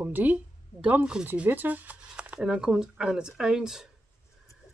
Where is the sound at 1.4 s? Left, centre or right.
Right.